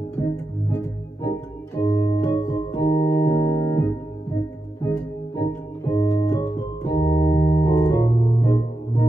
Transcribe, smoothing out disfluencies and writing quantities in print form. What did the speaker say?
(no speech)